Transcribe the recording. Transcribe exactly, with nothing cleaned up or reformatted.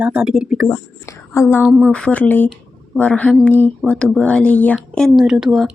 അധികരിപ്പിക്കുക. അല്ലാഹുമ്മ ഗ്ഫിർലി വർഹംനി വതുബ് അലയ്യ എന്നൊരു ദുആ.